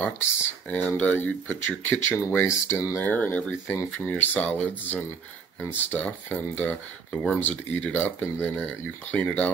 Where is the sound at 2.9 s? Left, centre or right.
Left.